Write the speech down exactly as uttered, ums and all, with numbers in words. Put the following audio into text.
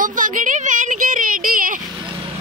पगड़ी पहन के रेडी है।